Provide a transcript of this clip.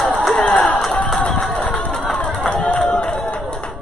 Yeah!